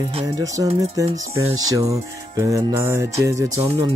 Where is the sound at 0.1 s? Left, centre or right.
Centre.